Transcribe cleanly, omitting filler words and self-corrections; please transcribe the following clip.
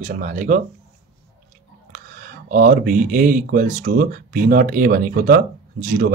इक्वेसनमा हालेको। Or VA equals to V naught A भनेको त 0।